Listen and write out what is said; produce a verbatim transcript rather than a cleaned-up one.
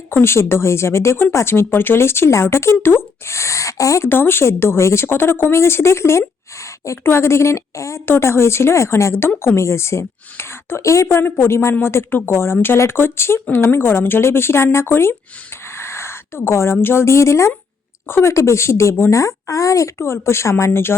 এক্ষুনি সেদ্ধ হয়ে যাবে। দেখুন, পাঁচ মিনিট পর চলে এসেছি, লাউটা কিন্তু একদম সেদ্ধ হয়ে গেছে। কতটা কমে গেছে দেখলেন? একটু আগে দেখলেন এতটা হয়েছিল, এখন একদম কমে গেছে। তো এরপর আমি পরিমাণ মতো একটু গরম জল অ্যাড করছি। আমি গরম জলে বেশি রান্না করি, তো গরম জল দিয়ে দিলাম, খুব একটা বেশি দেব না, আর একটু অল্প সামান্য জল।